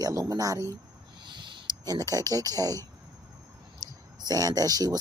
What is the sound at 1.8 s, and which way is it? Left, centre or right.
Speech, right.